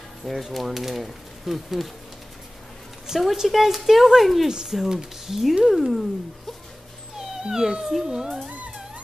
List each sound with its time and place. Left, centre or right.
0.2 s speech: centre
3.3 s speech: centre
7.2 s cat: centre
8.0 s speech: centre